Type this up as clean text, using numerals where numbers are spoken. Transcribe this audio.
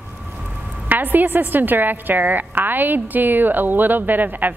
As the assistant director, I do a little bit of